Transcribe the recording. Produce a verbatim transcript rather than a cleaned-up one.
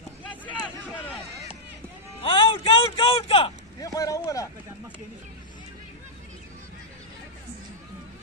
Out out out کا۔